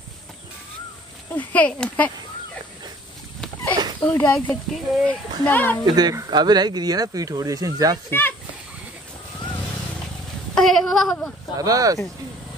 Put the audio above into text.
उठा के ना। ये देख, अबे नहीं गिरी है ना पीठ और जैसे हिसाब से। अरे बाबा। बस।